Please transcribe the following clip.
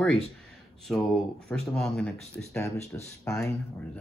Worries. So first of all, I'm going to establish the spine or the